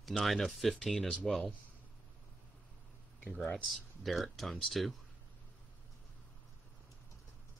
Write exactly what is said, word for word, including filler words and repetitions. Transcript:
nine of fifteen as well. Congrats, Derek times two.